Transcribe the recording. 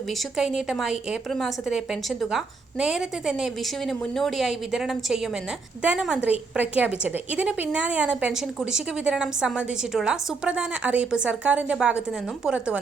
Vishu കൈനീട്ടമായി April മാസത്തിലെ pension തുക നേരത്തെ തന്നെ വിഷുവിന് മുന്നോടിയായി വിതരണം ചെയ്യുമെന്ന് ധനമന്ത്രി പ്രഖ്യാപിച്ചത്. ഇതിന് പിന്നാലെയാണ് പെൻഷൻ കുടിശ്ശിക വിതരണം സംബന്ധിച്ചിട്ടുള്ള സുപ്രധാന അറിയിപ്പ് സർക്കാരിന്റെ ഭാഗത്തു നിന്നും പുറത്തു.